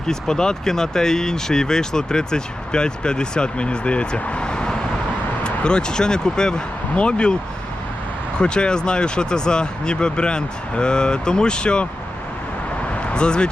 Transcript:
Якісь податки на те і інше, і вийшло 35-50, мені здається. Коротше, що не купив Mobil, хоча я знаю, що це за ніби бренд. Тому що зазвичай.